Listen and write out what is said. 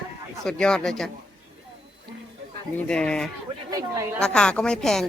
สุดยอดเลยจ้ะ มีแต่ ราคาก็ไม่แพง